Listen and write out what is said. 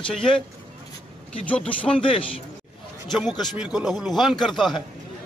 चाहिए कि जो दुश्मन देश जम्मू कश्मीर को लहूलुहान करता है।